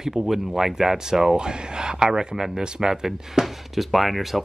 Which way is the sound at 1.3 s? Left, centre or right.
Right.